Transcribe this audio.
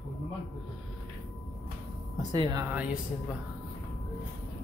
Kasi aayusin ba?